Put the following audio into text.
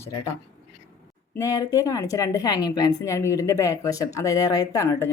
കേട്ടോ. നേരത്തെ കാണിച്ച രണ്ട് ഹാങ്ങിങ് പ്ലാന്റ്സ് ഞാൻ വീടിന്റെ ബാക്ക് വശം, അതായത് ഇറയത്താണ് കേട്ടോ.